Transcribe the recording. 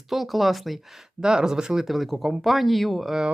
Стол класний, да, розвеселити велику компанію.